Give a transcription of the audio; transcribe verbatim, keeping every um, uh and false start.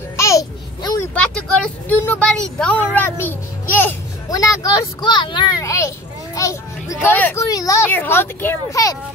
Hey, and we about to go to school. Nobody don't interrupt me. Yeah, when I go to school, I learn. Hey, hey, we go to school, we love school. Here, Hold the camera. Hey.